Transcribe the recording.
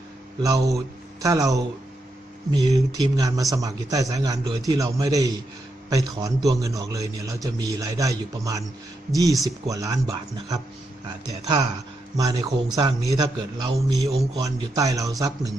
ถ้าเรา มีทีมงานมาสมัครอยู่ใต้สายงานโดยที่เราไม่ได้ไปถอนตัวเงินออกเลยเนี่ยเราจะมีรายได้อยู่ประมาณ 20 กว่าล้านบาทนะครับแต่ถ้ามาในโครงสร้างนี้ถ้าเกิดเรามีองค์กรอยู่ใต้เราสัก